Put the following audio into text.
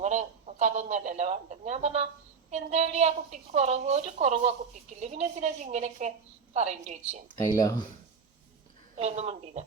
നിങ്ങക്ക് അതൊന്നല്ലല്ലോ വേണ്ടത്. ഞാൻ പറഞ്ഞ എന്താടി ആ കുട്ടിക്ക് കുറവ്? ഒരു കുറവ് ആ കുട്ടിക്കില്ല, പിന്നെ എന്തിനാ ഇങ്ങനെയൊക്കെ പറയണ്ട ചോദിച്ചു. അതിലോ? ഒന്നും മുണ്ടില്ല.